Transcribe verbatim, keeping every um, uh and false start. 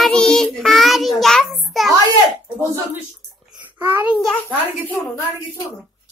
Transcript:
Narin, Narin gel fıstığım. Hayır. O bozulmuş. Narin gel. Narin getir onu. Narin getir onu.